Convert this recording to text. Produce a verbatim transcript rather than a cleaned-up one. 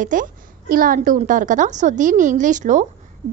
అయితే ఇలా అంటూ ఉంటారు కదా. సో దీన్ని ఇంగ్లీష్లో.